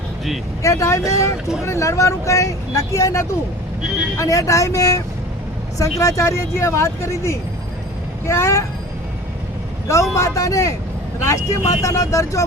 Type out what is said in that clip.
એ ટાઈમે ચૂંટણી લડવાનું કંઈ નક્કી નહોતું અને એ ટાઈમે શંકરાચાર્યજીએ વાત કરી હતી કે ગૌ માતાને રાષ્ટ્રીય માતાનો દરજ્જો.